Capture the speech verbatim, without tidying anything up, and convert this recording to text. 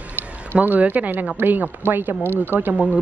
Mọi người ơi, cái này là Ngọc đi, Ngọc quay cho mọi người coi, cho mọi người.